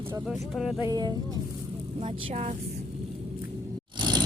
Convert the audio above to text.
Дощ передає на час.